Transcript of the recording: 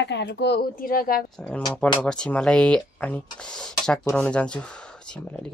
काकाहरूको उतिर गएको। म पल्लो घर छिमालाई अनि साग पुऱ्याउनु जान्छु। छिमालाई।